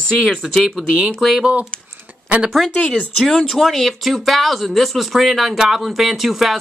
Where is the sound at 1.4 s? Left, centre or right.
Right.